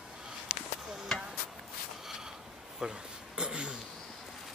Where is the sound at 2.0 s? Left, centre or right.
Centre.